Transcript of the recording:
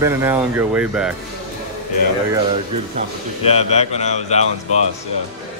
Ben and Alan go way back. Yeah. They got a good competition. Yeah, back when I was Alan's boss, yeah.